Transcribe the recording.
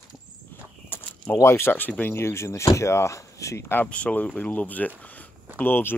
My wife's actually been using this car. She absolutely loves it. Loads of